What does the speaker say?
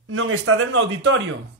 Non estades no auditorio.